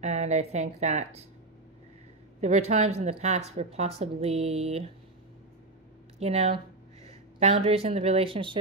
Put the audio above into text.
And I think that there were times in the past where possibly, boundaries in the relationship.